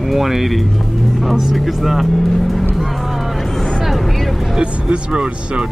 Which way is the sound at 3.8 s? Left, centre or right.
Centre.